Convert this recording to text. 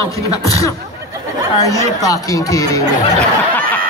Are you fucking kidding me?